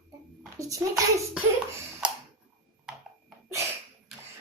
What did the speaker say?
İçine kaçtı.